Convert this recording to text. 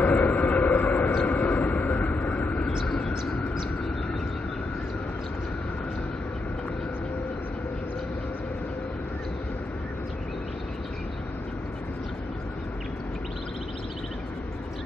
(no speech)